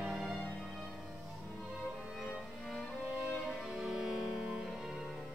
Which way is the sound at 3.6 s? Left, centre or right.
Centre.